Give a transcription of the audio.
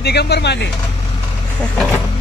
Digambar Mane.